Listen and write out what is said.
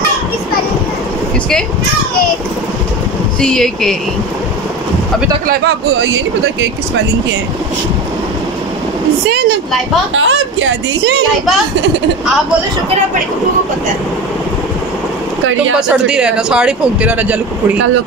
किसके? CAKE। अभी तक लाइबा आपको ये नहीं पता केक की स्पेलिंग क्या है। ज़ैनब लाइबा आप क्या देखिए लाइबा आप बोलो, शुक्र है बड़ी कुकू को पता है। तुम बस सड़ती रहना, साड़ी फूंकती रहना जल कुकड़ी।